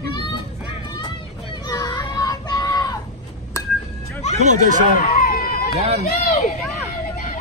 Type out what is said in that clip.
Come on, Deshaun. Got him.